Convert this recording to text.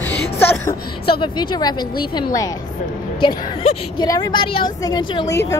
So for future reference, leave him last. Get everybody else's signature, leave him.